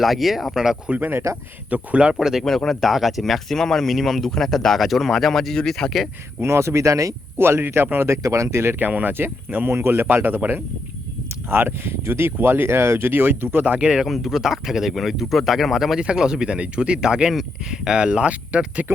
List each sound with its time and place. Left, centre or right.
0.0 s speech: centre
0.9 s speech: right
2.1 s speech: centre
2.4 s speech: centre
6.4 s speech: right
7.3 s speech: right
7.9 s speech: right
8.8 s speech: right
9.7 s speech: right
10.2 s speech: right
13.1 s speech: right
13.7 s speech: centre
16.0 s speech: centre
18.0 s speech: right